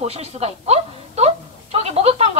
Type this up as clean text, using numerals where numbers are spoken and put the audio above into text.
보실 수가 있고 또 저기 목욕탕.